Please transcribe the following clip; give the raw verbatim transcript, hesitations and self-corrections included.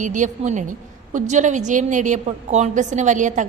D F മുന്നണി ഉജ്ജ്വല വിജയം നേടിയപ്പോൾ കോൺഗ്രസിന് വലിയ.